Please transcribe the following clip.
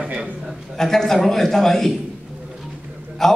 La carta robada estaba ahí.